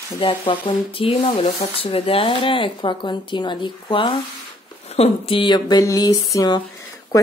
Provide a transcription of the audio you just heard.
Ed è qua continua, ve lo faccio vedere, e qua continua di qua. Oddio, bellissimo.